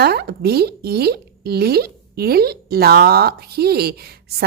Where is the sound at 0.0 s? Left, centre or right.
Right.